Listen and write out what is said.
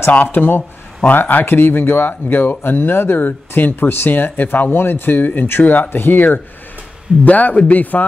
Optimal. All right, I could even go out and go another 10% if I wanted to and true out to here. That would be fine.